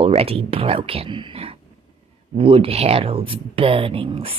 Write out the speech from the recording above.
Already broken. Woodherald's burning